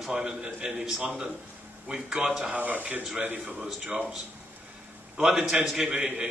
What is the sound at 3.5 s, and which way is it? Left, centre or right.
Speech, centre.